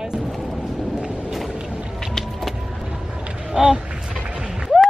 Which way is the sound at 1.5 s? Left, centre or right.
Right.